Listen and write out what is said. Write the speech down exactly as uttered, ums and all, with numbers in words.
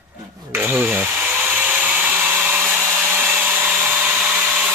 Gỗ hương hả?